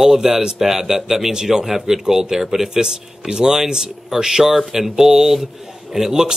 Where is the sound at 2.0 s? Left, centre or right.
Centre.